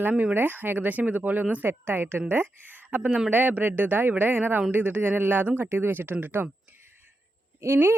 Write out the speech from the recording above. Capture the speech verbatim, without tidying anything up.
എല്ലാം ഇവിടെ ഏകദേശം ഇതുപോലെ ഒന്ന് സെറ്റായിട്ടുണ്ട്. അപ്പം നമ്മുടെ ബ്രെഡ് ഇതാ ഇവിടെ ഇങ്ങനെ റൗണ്ട് ചെയ്തിട്ട് ഞാൻ എല്ലാതും കട്ട് ചെയ്ത് വെച്ചിട്ടുണ്ട് കേട്ടോ. ഇനി.